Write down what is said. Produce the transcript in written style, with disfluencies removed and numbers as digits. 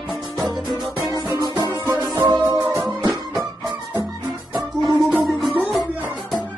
Porque tú no tienes, tú no tienes corazón.